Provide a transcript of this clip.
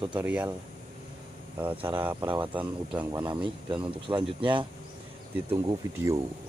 Tutorial cara perawatan udang vaname, dan untuk selanjutnya ditunggu video.